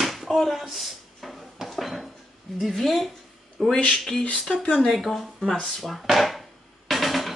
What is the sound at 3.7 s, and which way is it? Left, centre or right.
Speech, left.